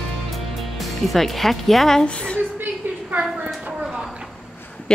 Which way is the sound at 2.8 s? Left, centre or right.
Right.